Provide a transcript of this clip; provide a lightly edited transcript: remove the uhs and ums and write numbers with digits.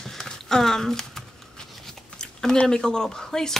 I'm gonna make a little place.